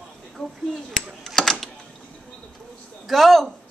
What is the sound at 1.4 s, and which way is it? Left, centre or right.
Speech, centre.